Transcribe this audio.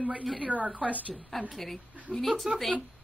What you hear our question. I'm kidding. You need to thank.